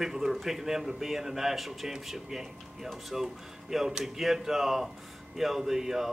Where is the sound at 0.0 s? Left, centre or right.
Centre.